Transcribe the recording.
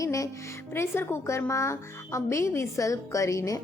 Pressure કુકરમાં બે whistle કરીને.